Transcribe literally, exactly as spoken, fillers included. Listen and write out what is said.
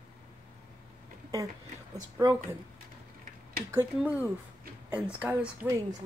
And was broken. He couldn't move, and Skylar's wings.